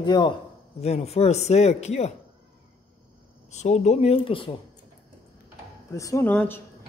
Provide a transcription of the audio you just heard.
Aqui, ó. Tá vendo? Forcei aqui, ó. Soldou mesmo, pessoal. Impressionante.